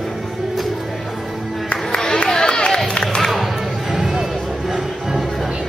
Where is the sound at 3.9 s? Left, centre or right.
Centre.